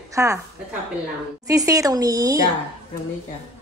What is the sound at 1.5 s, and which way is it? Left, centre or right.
Speech, centre.